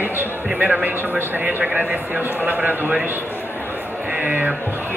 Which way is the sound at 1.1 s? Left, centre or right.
Right.